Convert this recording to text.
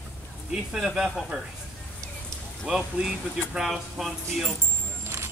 Ethan of Ethelhurst, well pleased with your prowess upon the field.